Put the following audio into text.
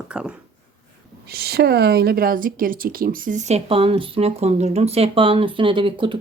Bakalım. Şöyle birazcık geri çekeyim. Sizi sehpanın üstüne kondurdum. Sehpanın üstüne de bir kutu.